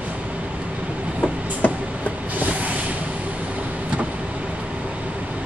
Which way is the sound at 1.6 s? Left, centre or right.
Left.